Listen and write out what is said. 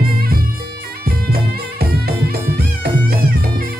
(no speech)